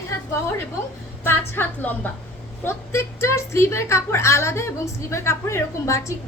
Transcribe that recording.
হাত বহর এবং 5 হাত লম্বা। প্রত্যেকটার স্লিভের কাপড় আলাদা এবং স্লিভের কাপড় এরকম বাটিক।